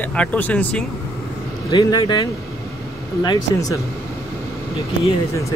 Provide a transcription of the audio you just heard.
Auto sensing rain light and light sensor, जो कि ये है सेंसर।